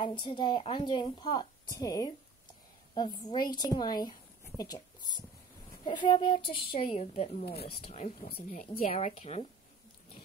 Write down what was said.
And today I'm doing part 2 of rating my fidgets. Hopefully I'll be able to show you a bit more this time. What's in here? Yeah, I can.